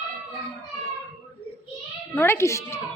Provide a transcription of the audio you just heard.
ನೋಡಕ್ಕೆ ಇಷ್ಟ.